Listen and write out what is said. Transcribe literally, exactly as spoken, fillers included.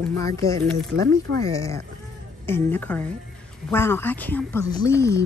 Oh my goodness, let me grab in the cart. Wow, I can't believe